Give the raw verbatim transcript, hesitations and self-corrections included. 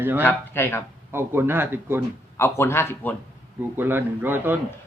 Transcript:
ใช่ไหม ครับใช่ครับ เอาคนห้าสิบคน เอาคนห้าสิบคน ปลูกคนละหนึ่งร้อยต้น